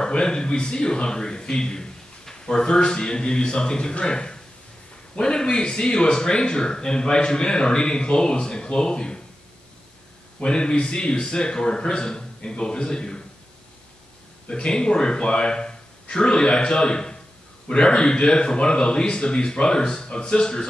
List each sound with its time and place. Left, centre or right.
0.0 s speech: left
10.4 s speech: left
14.5 s speech: left